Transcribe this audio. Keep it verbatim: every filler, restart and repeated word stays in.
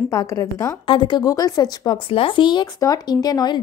பார்க்கறது தான். அதுக்கு கூகுள் சர்ச் பாக்ஸில் C X dot Indian oil.